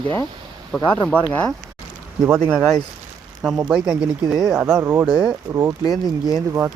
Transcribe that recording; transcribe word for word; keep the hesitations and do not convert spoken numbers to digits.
நினைக்கிறேன். இப்போ காட்டுறேன் பாருங்கள். இங்கே பார்த்தீங்களா காய்ஸ், நம்ம பைக் அங்கே நிற்கிது. அதான் ரோடு. ரோட்லேருந்து இங்கேருந்து பார்த்தோம்.